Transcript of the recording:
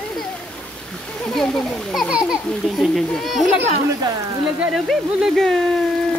Diyan, diyan, diyan, diyan. Diyan, diyan, diyan, diyan. Bulaga. Bulaga. Bulaga daw, babe. Bulaga.